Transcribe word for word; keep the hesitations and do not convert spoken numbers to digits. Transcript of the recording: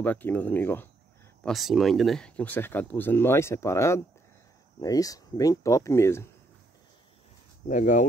Aqui, meus amigos, ó. Pra cima ainda, né? Aqui um cercado pros animais, separado. Não é isso? Bem top mesmo. Legal.